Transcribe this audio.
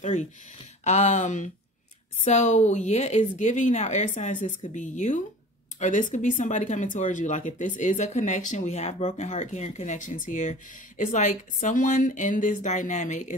Three. So yeah, it's giving now, air signs. This could be you, or this could be somebody coming towards you. Like if this is a connection, we have broken heart caring connections here. It's like someone in this dynamic is